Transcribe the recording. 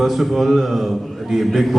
First of all, the Big.